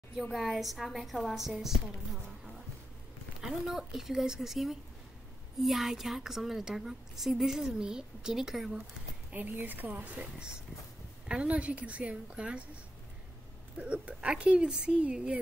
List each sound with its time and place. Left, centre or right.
0.3 s a woman's voice: centre
3.3 s a woman's voice: centre
9.3 s a woman's voice: right
11.2 s a woman's voice: centre
13.7 s a woman's voice: right